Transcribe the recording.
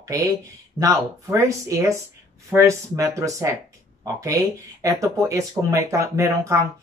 Okay? Now, first is First Metrosec. Okay? Ito po is kung meron kang